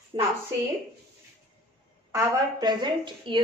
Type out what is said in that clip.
Now see, our present